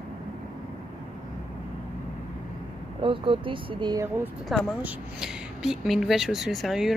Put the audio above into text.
L'autre côté, c'est des roses toute la manche. Puis mes nouvelles chaussures, sérieux.